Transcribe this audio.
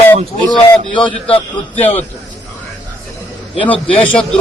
ಪೂರ್ವ ನಿಯೋಜಿತ ಕೃತ್ಯ ಇವತ್ತು. ಏನು ದೇಶ.